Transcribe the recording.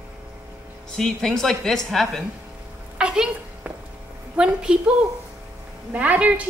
See, things like this happen. I think when people matter to